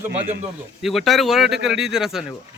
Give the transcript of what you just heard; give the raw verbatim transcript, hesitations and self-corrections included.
ಮಾಧ್ಯಮದವ್ರದ್ದು. ಈಗ ಒಟ್ಟಾರೆ ಹೋರಾಟಕ್ಕೆ ರೆಡಿ ಇದ್ದೀರಾ ಸರ್ ನೀವು?